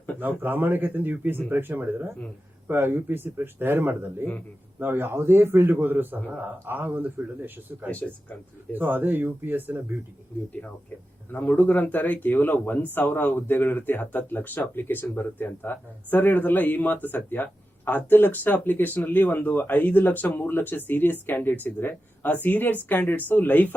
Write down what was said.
ನಾವು ಪ್ರಾಮಾಣಿಕತೆಯಿಂದ UPSC ಪರೀಕ್ಷೆ ಮಾಡಿದ್ರೆ, UPSC ಪರೀಕ್ಷೆ ತಯಾರಿ ಮಾಡಿದಲ್ಲಿ ನಾವು ಯಾವುದೇ ಫೀಲ್ಡ್ ಹೋದ್ರು ಸಹ ಆ ಒಂದು ಫೀಲ್ಡ್ ಅಲ್ಲಿ ಯಶಸ್ಸು ಕಾಣ್ತೀವಿ. ಯಶಸ್ಸು ಕಾಣ್ತೀವಿ. ಸೊ ಅದೇ UPSC ನ beauty. Beauty, okay. ನಮ್ಮ ಹುಡುಗರು ಅಂತಾರೆ, ಕೇವಲ 1000 ಹುದ್ದೆಗಳಿರುತ್ತೆ, ಹತ್ತತ್ತು ಲಕ್ಷ ಅಪ್ಲಿಕೇಶನ್ ಬರುತ್ತೆ ಅಂತ. ಸರ್ ಹೇಳಿದ್ರಲ್ಲ, ಈ ಮಾತು ಸತ್ಯ. ಆ 10 ಲಕ್ಷ ಅಪ್ಲಿಕೇಶನ್ ಅಲ್ಲಿ ಒಂದು 5 ಲಕ್ಷ, 3 ಲಕ್ಷ ಸೀರಿಯಸ್ ಕ್ಯಾಂಡಿಡೇಟ್ಸ್ ಇದ್ರೆ, ಆ serious candidates life.